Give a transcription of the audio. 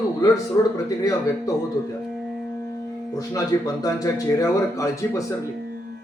उलट सुलट प्रतिक्रिया व्यक्त होत होत्या. कृष्णाजी पंतांच्या चेहऱ्यावर काळजी पसरली.